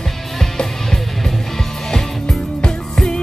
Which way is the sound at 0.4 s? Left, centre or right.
Centre.